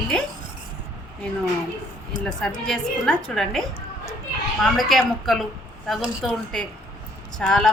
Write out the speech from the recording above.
నేను ఇందులో సర్వ్ చేసుకున్నా చూడండి, మామిడికాయ ముక్కలు తగులుతూ ఉంటే చాలా.